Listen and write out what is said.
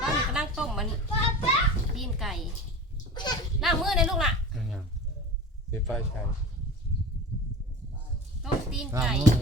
ตอนนี้กำลังต้มมัน ตีนไก่ ล้างมือเลยลูกล่ะ นั่นยัง ไปไฟใช้ ต้มตีนไก่ ล้างมือ